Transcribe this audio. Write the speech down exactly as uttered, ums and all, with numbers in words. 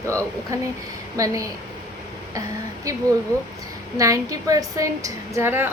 তো ওখানে মানে কি বলবো, নাইনটি পারসেন্ট যারা।